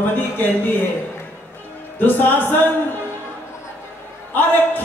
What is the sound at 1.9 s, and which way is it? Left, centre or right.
Speech, left.